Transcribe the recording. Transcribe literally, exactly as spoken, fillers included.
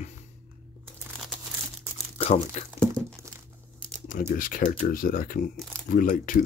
comic, I guess, characters that I can relate to.